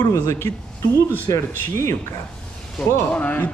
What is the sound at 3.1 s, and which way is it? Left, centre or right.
Speech, left.